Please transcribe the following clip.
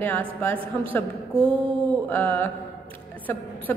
आसपास हम सबको सब।